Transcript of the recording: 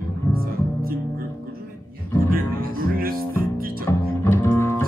さあ、ティーチャー。